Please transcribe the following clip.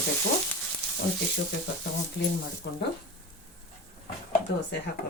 ಬೇಕು. ಒಂದು tissue paper ತೊಗೊಂಡು ಕ್ಲೀನ್ ಮಾಡಿಕೊಂಡು ದೋಸೆ ಹಾಕೋ.